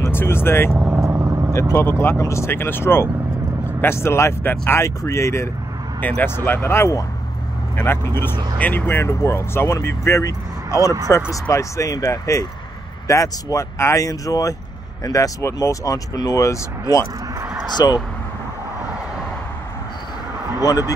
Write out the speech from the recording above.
On a Tuesday at 12 o'clock, I'm just taking a stroll. That's the life that I created, and that's the life that I want. And I can do this from anywhere in the world. So I want to preface by saying that, hey, that's what I enjoy, and that's what most entrepreneurs want. So you want to be